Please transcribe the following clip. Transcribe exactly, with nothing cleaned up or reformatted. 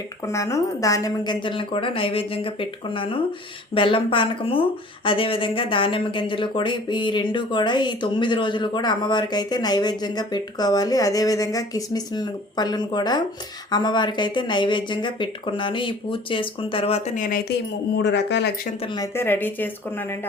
పెట్టుకున్నాను. దానిమ్మ గింజలను కూడా నైవేద్యంగా పెట్టుకున్నాను. బెల్లం పానకము, అదేవిధంగా దానిమ్మ గింజలు కూడా ఈ రెండు కూడా ఈ తొమ్మిది రోజులు కూడా అమ్మవారికి అయితే నైవేద్యంగా పెట్టుకోవాలి. అదేవిధంగా కిస్మిస్ పళ్ళును కూడా అమ్మవారికి అయితే నైవేద్యంగా పెట్టుకున్నాను. ఈ పూజ చేసుకున్న తర్వాత నేనైతే ఈ మూడు రకాల అక్షంతలను అయితే రెడీ చేసుకున్నానండి.